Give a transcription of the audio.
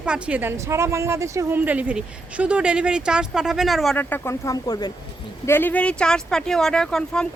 পাঠিয়ে দেন। সারা বাংলাদেশে home delivery, শুধু ডেলিভারি চার্জ পাঠাবেন আর অর্ডারটা কনফার্ম করবেন। ডেলিভারি চার্জ পাঠিয়ে অর্ডার কনফার্ম।